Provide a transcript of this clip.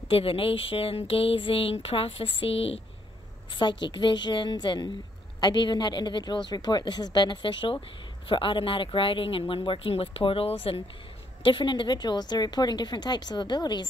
Divination, gazing, prophecy, psychic visions, and I've even had individuals report this is beneficial for automatic writing and when working with portals, and different individuals, they're reporting different types of abilities.